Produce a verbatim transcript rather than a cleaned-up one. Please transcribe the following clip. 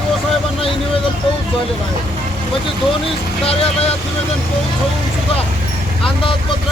साहेबांना हे निवेदन पोहोच झालेलं आहे. म्हणजे दोन्ही कार्यालयात निवेदन पोहोच होऊन सुद्धा अंदाजपत्रक.